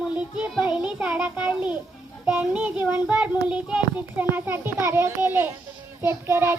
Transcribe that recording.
मुलीची पहिली शाळा काढली. त्यांनी जीवनभर मुलीच्या शिक्षणासाठी कार्य केले. शेतकऱ्या.